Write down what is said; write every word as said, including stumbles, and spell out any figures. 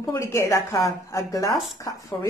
Probably get like a, a glass cut for it.